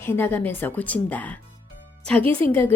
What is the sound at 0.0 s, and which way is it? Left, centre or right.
A woman's voice, centre.